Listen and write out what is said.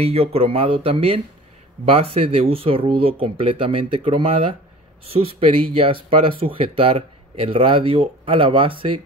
Cromado también, base de uso rudo completamente cromada, sus perillas para sujetar el radio a la base.